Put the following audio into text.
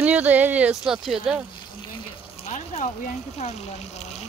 Dönüyor da her yeri ıslatıyor da. Ondan var da o yanki tarlalarında var.